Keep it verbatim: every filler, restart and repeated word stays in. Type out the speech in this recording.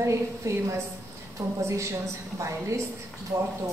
Very famous compositions by Liszt, Bartók.